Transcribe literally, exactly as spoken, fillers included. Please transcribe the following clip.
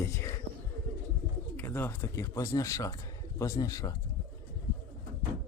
Этих. Кидав таких поздняшат, поздняшат.